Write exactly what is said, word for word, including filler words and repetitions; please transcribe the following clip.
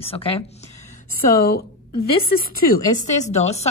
Okay? So this is two. Este es dos. So